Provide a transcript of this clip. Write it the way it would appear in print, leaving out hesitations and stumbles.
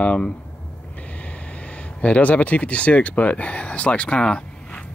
It does have a T56, but it's like kind of